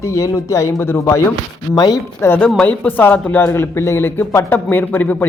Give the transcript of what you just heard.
750 ரூபாயும், அதாவது மைப்பு சாரா தொழிலாளர்கள் பிள்ளைகளுக்கு பட்ட மேற்படிப்பு.